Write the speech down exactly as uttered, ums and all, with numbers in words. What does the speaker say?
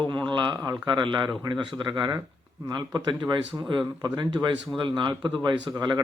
ആൾക്കാരല്ല രോഹിണി നക്ഷത്രക്കാർ. നാൽപ്പത്തഞ്ച് വയസ്സ്, പതിനഞ്ച് വയസ്സ് മുതൽ നാൽപ്പത് വയസ്സ് കാലഘട്ടം.